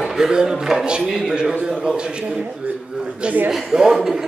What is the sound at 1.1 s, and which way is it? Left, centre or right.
Speech, centre.